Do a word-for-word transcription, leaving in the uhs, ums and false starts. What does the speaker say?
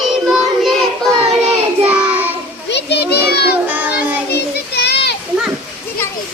মনে পড়ে যায়।